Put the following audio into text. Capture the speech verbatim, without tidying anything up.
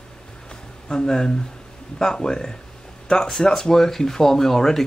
And then that way. That's, that's working for me already.